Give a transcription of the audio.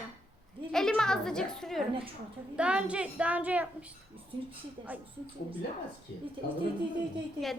Elime azıcık sürüyorum. Anne çikolata Daha önce yapmıştım. Üstünü pis edersin. Üstünü pis O edersin. bilemez ki. İte, ite, ite, ite, ite, ite. Ya.